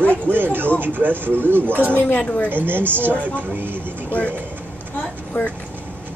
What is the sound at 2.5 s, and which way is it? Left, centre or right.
Speech, right.